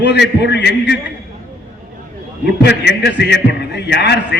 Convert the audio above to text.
போதைப் பொருள் எங்கு உற்பத்தி எங்க செய்யப்படுறது, யார்?